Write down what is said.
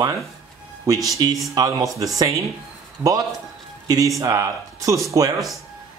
One, which is almost the same, but it is two squares.